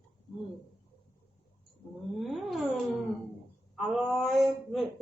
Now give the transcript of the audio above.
อร่อยนี่